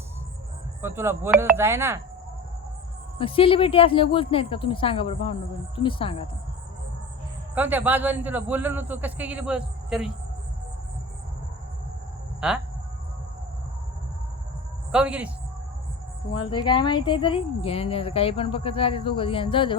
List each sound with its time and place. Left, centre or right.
0.8 s speech: centre
3.2 s a woman's voice: centre
7.5 s a man's voice: centre
12.4 s a man's voice: centre
14.9 s a man's voice: centre
16.3 s a woman's voice: centre